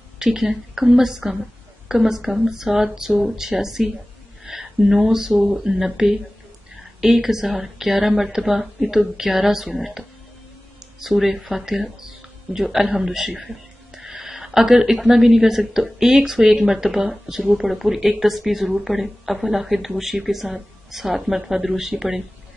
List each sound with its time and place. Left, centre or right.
0.2 s speech: centre